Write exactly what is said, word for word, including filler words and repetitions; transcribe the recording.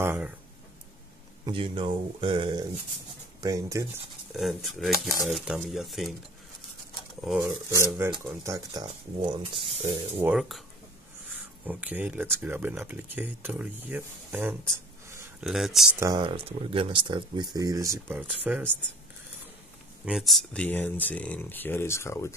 Are, you know, uh, painted, and regular Tamiya Thin or Revell Contacta won't uh, work. Okay, let's grab an applicator, yep, and let's start. We're gonna start with the easy part first. It's the engine. Here is how it